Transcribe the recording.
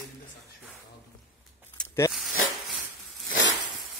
Elinde satış yok. Aldım.